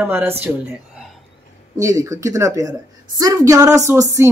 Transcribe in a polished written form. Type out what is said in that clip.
हमारा स्टोल है। ये देखो कितना प्यारा है, सिर्फ 1180।